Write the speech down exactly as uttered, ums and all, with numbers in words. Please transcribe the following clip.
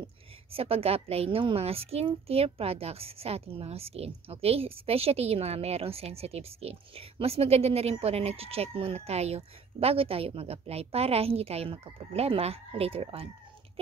Sa pag-apply ng mga skincare products sa ating mga skin. Okay? Especially yung mga merong sensitive skin. Mas maganda na rin po na nag-check muna tayo bago tayo mag-apply para hindi tayo magka-problema later on.